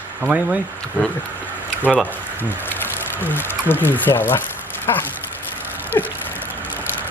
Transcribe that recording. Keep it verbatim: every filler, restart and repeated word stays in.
เอาไหมไหม ไม่ป่ะ เมื่อกี้แสบวะ